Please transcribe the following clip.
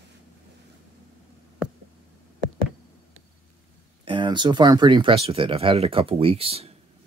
And so far I'm pretty impressed with it. I've had it a couple weeks.